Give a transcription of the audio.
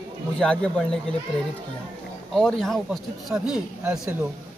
मुझे आगे बढ़ने के लिए प्रेरित किया। और यहाँ उपस्थित सभी ऐसे लोग।